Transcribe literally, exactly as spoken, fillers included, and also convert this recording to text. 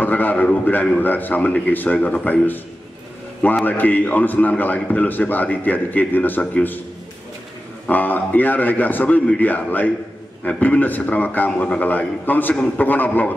पत्रकारहरू बिरामी हुँदा सामान्य केही सहयोग गर्न पाइयोस्, उहाँलाई केही अनुसन्धानका लागि फेलोसिप आदि इत्यादि केही दिन सकियोस्। यहाँ रहेका सबै मिडियाहरूलाई विभिन्न क्षेत्रमा काम गर्नका लागि कमसेकम token of love.